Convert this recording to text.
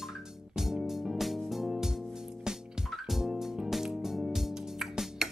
(no speech)